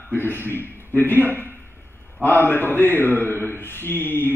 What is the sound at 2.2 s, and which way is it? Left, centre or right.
A man's voice, left.